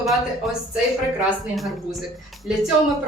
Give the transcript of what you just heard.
Ось цей прекрасний гарбузик. Для цього ми